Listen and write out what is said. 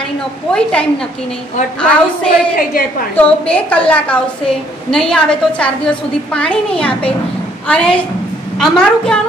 પાણીનો કોઈ ટાઈમ નક્કી નહીં. આવશે તો 2 કલાક આવશે, નહીં આવે તો 4 દિવસ સુધી પાણી નહીં આપે. અને અમારું કહેવાનું